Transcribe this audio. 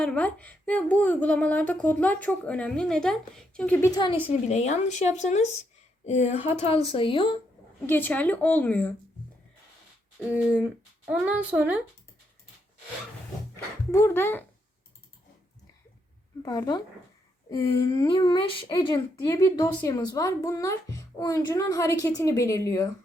Var ve bu uygulamalarda kodlar çok önemli. Neden? Çünkü bir tanesini bile yanlış yapsanız hatalı sayıyor, geçerli olmuyor. Ondan sonra burada, pardon, New Mesh Agent diye bir dosyamız var. Bunlar oyuncunun hareketini belirliyor.